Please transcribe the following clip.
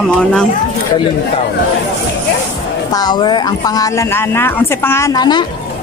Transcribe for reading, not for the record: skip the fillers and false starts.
Mao nang Kaling Tower. Tower ang pangalan ana. Unsay pangalan ana?